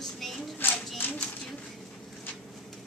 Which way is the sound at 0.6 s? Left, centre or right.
Left.